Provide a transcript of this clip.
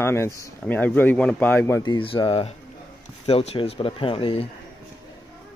Comments. I mean, I really want to buy one of these filters, but apparently